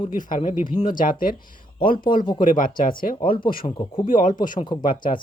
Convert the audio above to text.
মুরগির ফার্মে বিভিন্ন জাতের অল্প অল্প করে বাচ্চা আছে, অল্প সংখ্যক, খুবই অল্প সংখ্যক বাচ্চা আছে।